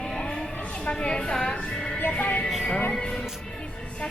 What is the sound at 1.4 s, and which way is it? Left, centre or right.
Music, centre.